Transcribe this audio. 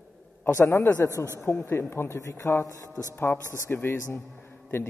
Auseinandersetzungspunkte im Pontifikat des Papstes gewesen, denn